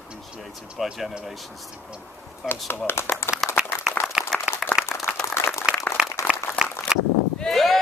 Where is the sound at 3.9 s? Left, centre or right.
Left.